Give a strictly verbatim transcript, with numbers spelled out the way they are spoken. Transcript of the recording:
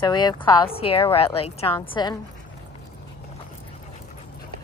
So we have Klaus here. We're at Lake Johnson.